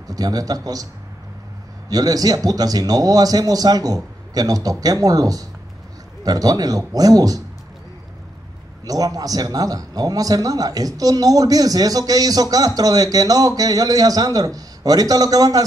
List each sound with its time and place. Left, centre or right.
0.1 s speech: right
1.9 s speech: right
8.8 s speech: right